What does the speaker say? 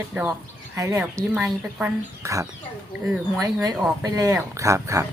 ดอกให้แล้วปีใหม่ไปก่อน ครับ เออหวยเฮยออกไปแล้ว ครับครับ